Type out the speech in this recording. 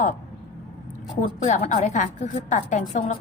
ขูดเปลือกมันออกเลยค่ะ คือตัดแต่งทรงแล้ว